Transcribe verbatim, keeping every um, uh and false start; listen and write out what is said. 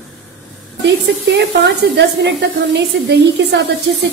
देख सकते हैं पाँच से दस मिनट तक हमने इसे दही के साथ अच्छे से।